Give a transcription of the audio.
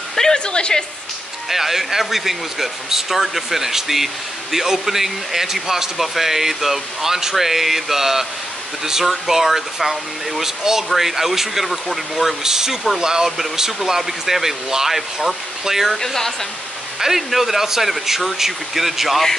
But it was delicious. Yeah, everything was good from start to finish. The opening antipasta buffet, the entree, the dessert bar, the fountain, it was all great. I wish we could have recorded more. It was super loud, but it was super loud because they have a live harp player. It was awesome. I didn't know that outside of a church you could get a job.